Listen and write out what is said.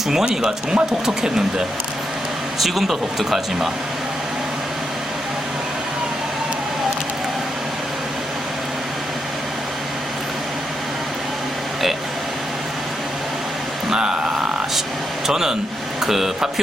주머니가 정말 독특했는데 지금도 독특하지만. 예. 저는 그.